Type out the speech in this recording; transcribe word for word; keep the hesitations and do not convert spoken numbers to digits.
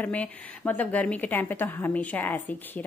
में मतलब गर्मी के टाइम पे तो हमेशा ऐसी खीरा।